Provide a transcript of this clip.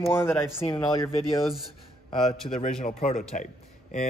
One that I've seen in all your videos to the original prototype.